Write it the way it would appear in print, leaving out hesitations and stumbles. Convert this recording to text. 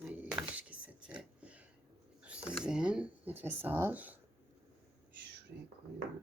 İlişki seti. Bu sizin. Nefes al. Şuraya koyuyorum.